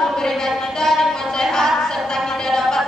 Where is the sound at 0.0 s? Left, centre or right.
Centre.